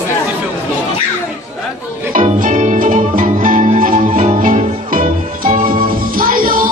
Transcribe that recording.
Hallo.